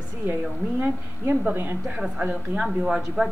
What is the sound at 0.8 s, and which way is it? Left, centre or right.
Speech, right.